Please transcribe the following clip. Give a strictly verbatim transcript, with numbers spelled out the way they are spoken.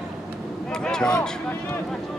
Good touch.